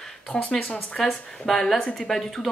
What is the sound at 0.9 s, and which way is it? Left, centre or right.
Speech, centre.